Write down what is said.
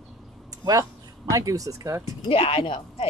Well, my goose is cooked. Yeah, I know. Hey.